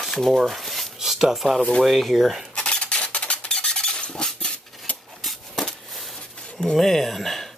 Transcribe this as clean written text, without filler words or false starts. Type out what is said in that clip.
Some more stuff out of the way here. Man.